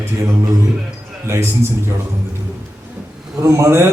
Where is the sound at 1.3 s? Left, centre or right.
Right.